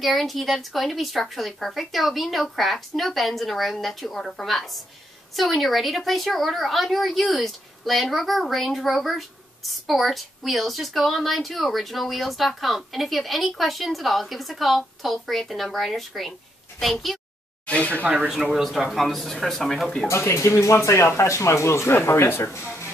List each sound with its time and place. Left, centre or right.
0.0 s a woman's voice: centre
17.6 s speech: left
18.0 s speech: right
18.5 s a woman's voice: centre
20.1 s speech: left